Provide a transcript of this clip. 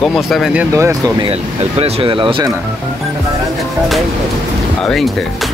¿Cómo está vendiendo esto, Miguel? El precio de la docena. La grande está a 20. A 20.